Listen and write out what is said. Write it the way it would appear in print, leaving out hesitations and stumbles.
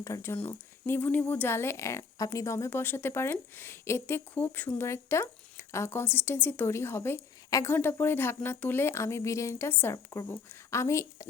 জন্য। নিভু নিভু জালে আপনি দমে বসাতে পারেন, এতে খুব সুন্দর একটা কনসিস্টেন্সি তৈরি হবে। 1 ঘন্টা পরে ঢাকনা তুলে আমি বিরিয়ানিটা সার্ভ করব। আমি।